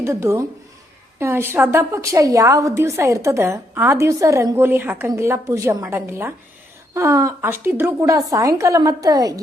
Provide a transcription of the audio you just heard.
ಇದ್ದದ್ದು ಶ್ರಾದ್ದ ಪಕ್ಷ ಯಾವ ದಿವಸ ಇರ್ತದ ಆ ದಿವಸ ರಂಗೋಲಿ ಹಾಕಂಗಿಲ್ಲ, ಪೂಜೆ ಮಾಡಂಗಿಲ್ಲ. ಅಷ್ಟಿದ್ರೂ ಕೂಡ ಸಾಯಂಕಾಲ ಮತ್ತು.